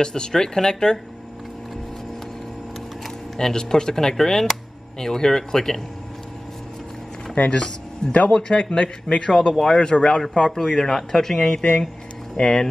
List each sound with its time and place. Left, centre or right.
0.0 s speech: centre
3.3 s speech: centre
7.4 s speech: left